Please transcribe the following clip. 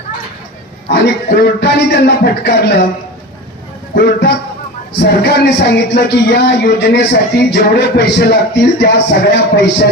आणि कोर्टाने त्यांना फटकारलं. कोर्टात सरकारने सांगितलं की या योजनेसाठी जेवढे पैसे लागतील त्या सगळ्या पैशाची.